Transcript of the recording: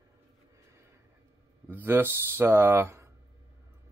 This